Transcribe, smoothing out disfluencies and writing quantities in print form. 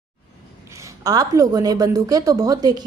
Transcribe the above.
आप लोगों ने बंदूकें तो बहुत देखी।